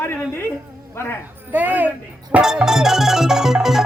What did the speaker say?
வரேன். டேய்.